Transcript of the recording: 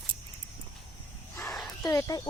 তো এটাই।